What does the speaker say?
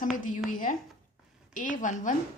हमें दी हुई है a11।